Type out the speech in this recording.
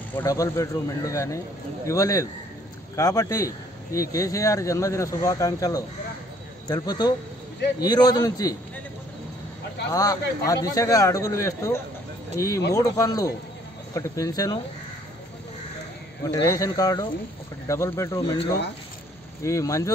ఓ double bedroom ఇల్లు కానీ ఇవ్వలేదు. కాబట్టి ఈ కేసీఆర్ జన్మదిన శుభాకాంక్షలు తెలుపుతూ ఈ రోజు నుంచి ఆ దిశగా అడుగులు వేస్తూ ఈ మూడు పనులు, ఒకటి పెన్షను, ఒకటి రేషన్ కార్డు, ఒకటి డబుల్ బెడ్రూమ్ ఇండ్లు, ఇవి మంజూరు.